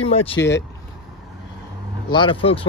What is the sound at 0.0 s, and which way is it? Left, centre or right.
Speech, left.